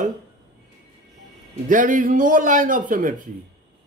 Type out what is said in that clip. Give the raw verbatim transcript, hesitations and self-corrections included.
There is no line of symmetry.